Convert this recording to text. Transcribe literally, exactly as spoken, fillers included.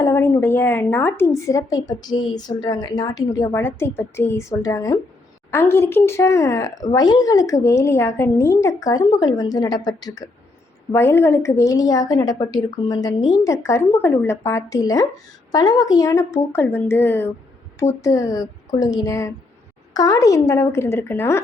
வளவனினுடைய நாட்டின் சிறப்பை பற்றி சொல்கிறாங்க, நாட்டினுடைய வளத்தை பற்றி சொல்கிறாங்க. அங்கே இருக்கின்ற வயல்களுக்கு வேலியாக நீண்ட கரும்புகள் வந்து நடப்பட்டிருக்கு. வயல்களுக்கு வேலியாக நடப்பட்டிருக்கும் அந்த நீண்ட கரும்புகள் உள்ள பாத்தியில் பல வகையான பூக்கள் வந்து பூத்து குலுங்கின. காடு எந்த அளவுக்கு இருந்திருக்குன்னா.